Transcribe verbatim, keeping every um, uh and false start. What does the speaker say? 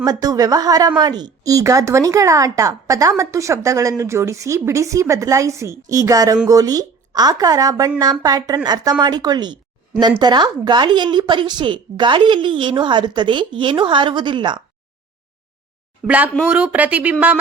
ಮತ್ತು ವ್ಯವಹಾರ ಮಾಡಿ. ಈಗ ಧ್ವನಿಗಳ ಆಟ. ಪದ ಮತ್ತು ಶಬ್ದಗಳನ್ನು ಜೋಡಿಸಿ, ಬಿಡಿಸಿ, ಬದಲಾಯಿಸಿ. ಈಗ ರಂಗೋಲಿ, ಆಕಾರ, ಬಣ್ಣ, ಪ್ಯಾಟರ್ನ್ ಅರ್ಥ ಮಾಡಿಕೊಳ್ಳಿ. ನಂತರ ಗಾಳಿಯಲ್ಲಿ ಪರೀಕ್ಷೆ. ಗಾಳಿಯಲ್ಲಿ ಏನು ಹಾರುತ್ತದೆ, ಏನು ಹಾರುವುದಿಲ್ಲ? ಬ್ಲಾಕ್ ಮೂರು, ಪ್ರತಿಬಿಂಬ.